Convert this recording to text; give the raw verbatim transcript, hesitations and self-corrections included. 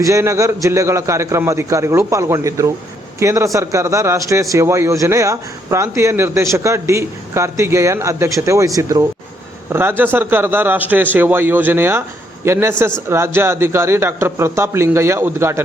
ವಿಜಯನಗರ ಜಿಲ್ಲೆಗಳ ಕಾರ್ಯಕ್ರಮಾಧಿಕಾರಿಗಳು ಪಾಲ್ಗೊಂಡಿದ್ದರು. ಕೇಂದ್ರ ಸರ್ಕಾರದ ರಾಷ್ಟ್ರೀಯ ಸೇವಾ ಯೋಜನೆಯ ಪ್ರಾಂತೀಯ ನಿರ್ದೇಶಕ ಡಿ ಕಾರ್ತಿಕೇಯನ್ ಅಧ್ಯಕ್ಷತೆ ವಹಿಸಿದ್ದರು. ರಾಜ್ಯ ಸರ್ಕಾರದ ರಾಷ್ಟ್ರೀಯ ಸೇವಾ ಯೋಜನೆಯ ಎನ್ಎಸ್ಎಸ್ ರಾಜ್ಯ ಅಧಿಕಾರಿ ಡಾಕ್ಟರ್ ಪ್ರತಾಪ್ ಲಿಂಗಯ್ಯ ಉದ್ಘಾಟನೆ.